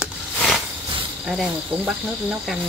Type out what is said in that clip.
Ở đây mình cũng bắt nước nấu canh.